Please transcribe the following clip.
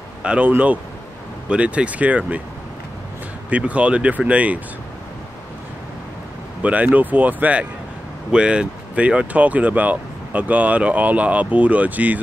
I don't know, but it takes care of me. People call it different names. But I know for a fact when they are talking about a God or Allah or Buddha or Jesus.